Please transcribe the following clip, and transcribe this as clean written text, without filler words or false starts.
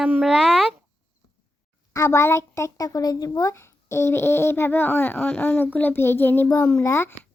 আমরা আবার একটা একটা করে দিব। এইভাবে অনেকগুলো ভেজে নিব আমরা।